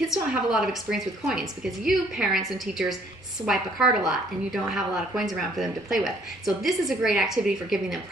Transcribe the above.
Kids don't have a lot of experience with coins because you parents and teachers swipe a card a lot and you don't have a lot of coins around for them to play with. So this is a great activity for giving them